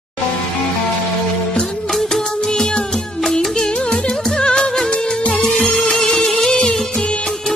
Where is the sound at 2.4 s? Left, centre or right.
Centre.